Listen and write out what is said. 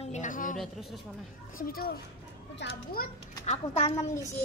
Ya udah, terus mana? Terus itu aku cabut, aku tanam di sini.